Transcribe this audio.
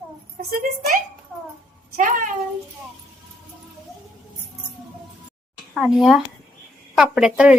कसं दिसतंय? छान. आणि या पापड्या तळल्या.